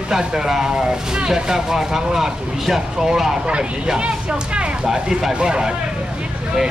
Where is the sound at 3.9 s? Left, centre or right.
Right.